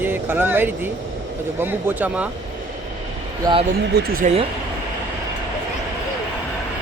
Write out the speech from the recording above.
એ કલમ વાવી હતી તો જો બંબુ પોચામાં, આ બંબુ પોચું છે અહીંયા.